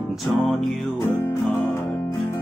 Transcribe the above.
And torn you apart.